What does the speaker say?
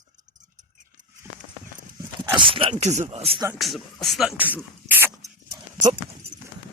Aslan kızım, aslan kızım, aslan kızım. Hop.